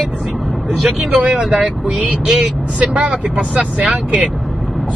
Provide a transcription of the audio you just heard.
Parentesi, Joaquin doveva andare qui e sembrava che passasse anche.